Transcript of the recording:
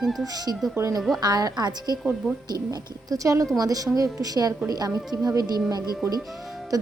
কিন্তু সিদ্ধ করে নেব। আর আজকে করব ডিম ম্যাগি। তো চলো তোমাদের সঙ্গে একটু শেয়ার করি আমি কিভাবে ডিম ম্যাগি করি। তো।